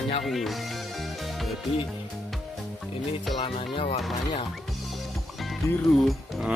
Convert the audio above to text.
Ungu. Jadi ini celananya warnanya biru.